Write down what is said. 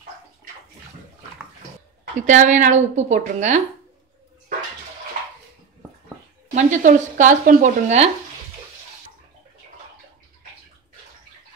இது தேவையான அளவு உப்பு போட்டுருங்க. மஞ்சத்தூள் 1/4 ஸ்பூன் போட்டுருங்க.